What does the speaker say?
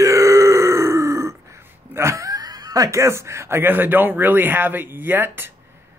I guess I don't really have it yet.